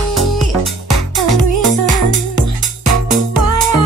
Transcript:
A reason why.